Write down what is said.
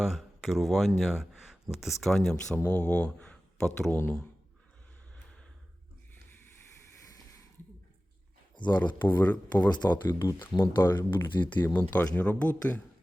Керування натисканням самого патрону. Зараз по верстату будуть йти монтажні роботи.